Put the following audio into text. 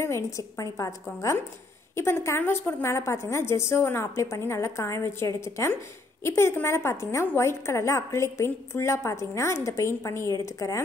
வேணும் செக் பண்ணி பார்த்துக்கோங்க. இப்போ இந்த கேன்வாஸ் போர்டுக்கு மேலே பார்த்தீங்கன்னா ஜெஸ்ஸோ நான் அப்ளை பண்ணி நல்லா காய வச்சு எடுத்துட்டேன். இப்போ இதுக்கு மேலே பார்த்தீங்கன்னா ஒயிட் கலரில் அக்ரிலிக் பெயிண்ட் ஃபுல்லாக பார்த்தீங்கன்னா இந்த பெயிண்ட் பண்ணி எடுத்துக்கிறேன்.